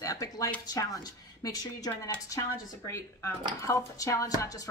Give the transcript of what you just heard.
The Epic Life Challenge. Make sure you join the next challenge. It's a great health challenge, not just for